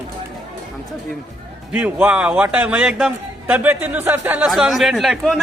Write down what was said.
आमचा भीम. भीम, वा वाटाय म्हणजे एकदम तब्येतीनुसार त्याला सॉंग भेटलाय. कोण?